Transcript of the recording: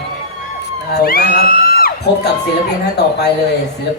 ขอบคุณมากครับ พบกับศิลปินท่านต่อไปเลยศิล